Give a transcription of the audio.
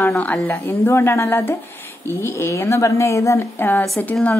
ആണോ? അല്ല. എന്തുകൊണ്ടാണ് അല്ലാത്ത? ഈ എ എന്ന് പറഞ്ഞ ഏത് സെറ്റിൽ നിന്നുള്ള?